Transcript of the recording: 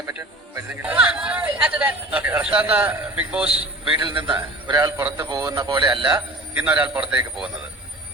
പറ്റും വരുന്നെങ്കിൽ. സാധാരണ ബിഗ് ബോസ് വീട്ടിൽ നിന്ന് ഒരാൾ പുറത്തു പോകുന്ന പോലെ അല്ല ഇന്നൊരാൾ പുറത്തേക്ക് പോകുന്നത്.